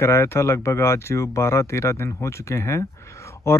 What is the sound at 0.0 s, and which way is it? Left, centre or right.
Speech, left.